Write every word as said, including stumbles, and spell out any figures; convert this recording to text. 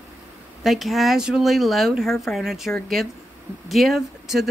They casually load her furniture, give, give to the